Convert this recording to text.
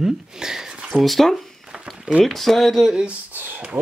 Poster. Rückseite ist.